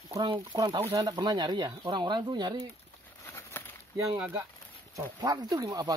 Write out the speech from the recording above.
Kurang tahu, saya tidak pernah nyari ya. Orang-orang tuh nyari yang agak coklat itu gimana, apa?